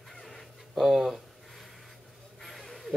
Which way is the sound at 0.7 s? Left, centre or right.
Centre.